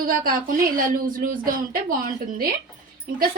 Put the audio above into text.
కాకుండా ఇలా లూజ్ లూజ్గా ఉంటే బాగుంటుంది. ఇంకా.